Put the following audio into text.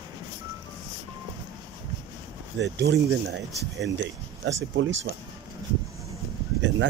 During the night and day. That's a police van. And that